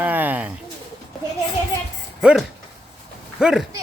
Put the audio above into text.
Hur. Hur.